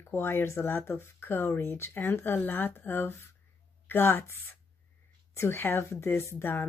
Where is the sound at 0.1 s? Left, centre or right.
Left.